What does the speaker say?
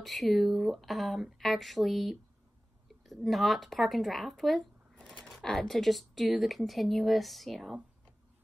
To actually not park and draft with, to just do the continuous, you know,